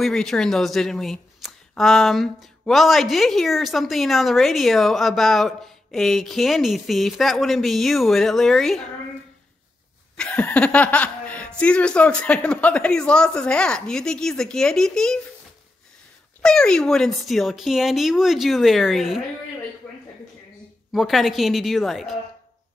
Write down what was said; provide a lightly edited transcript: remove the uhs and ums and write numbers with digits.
We returned those, didn't we? Well, I did hear something on the radio about a candy thief. That wouldn't be you, would it, Larry? Caesar's so excited about that he's lost his hat. Do you think he's the candy thief? Larry wouldn't steal candy, would you, Larry? I really like one type of candy. What kind of candy do you like?